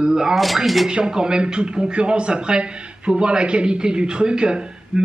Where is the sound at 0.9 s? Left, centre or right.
Right.